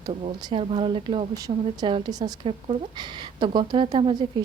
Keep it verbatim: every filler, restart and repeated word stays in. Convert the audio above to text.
তো বলছি। আর ভালো লাগলে অবশ্যই আমাদের চ্যানেলটি সাবস্ক্রাইব করবেন। তো গত রাতে আমরা যে ফিশ